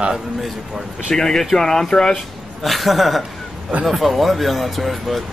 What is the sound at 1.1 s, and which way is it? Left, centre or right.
Speech, centre.